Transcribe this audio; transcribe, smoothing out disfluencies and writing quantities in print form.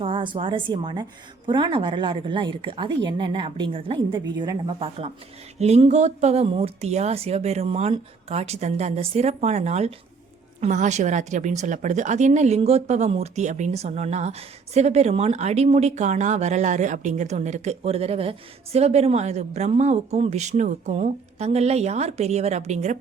சுவாரஸ்யமான புராண வரலாறுகள்லாம் இருக்குது. அது என்னென்ன அப்படிங்கிறதுலாம் இந்த வீடியோவில் நம்ம பார்க்கலாம். லிங்கோத்பவ மூர்த்தியா சிவபெருமான் காட்சி தந்த அந்த சிறப்பான நாள் மகா சிவராத்திரி அப்படின்னு சொல்லப்படுது. அது என்ன லிங்கோத்பவ மூர்த்தி அப்படின்னு சொன்னோன்னா, சிவபெருமான் அடிமுடி காணா வரலாறு அப்படிங்கிறது ஒன்று இருக்குது. ஒரு தடவை சிவபெருமான் இது பிரம்மாவுக்கும் விஷ்ணுவுக்கும் தங்களில் யார் பெரியவர் அப்படிங்கிற